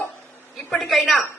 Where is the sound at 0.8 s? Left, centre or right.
Centre.